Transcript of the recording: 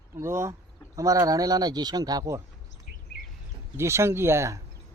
જો અમારા રણેલાના જીસંગ ઠાકોર, જીસંગજી આયા.